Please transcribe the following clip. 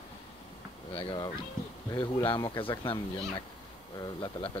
Meg a hőhullámok, ezek nem jönnek letelepedésre.